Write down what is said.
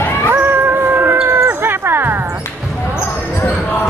Grandpa.